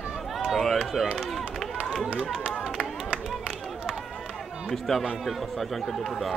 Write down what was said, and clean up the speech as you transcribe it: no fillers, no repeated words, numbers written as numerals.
Però adesso era così. Ci stava anche il passaggio anche dopo da.